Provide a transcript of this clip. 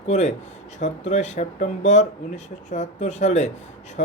করে 17 সেপ্টেম্বর 1974 সালে।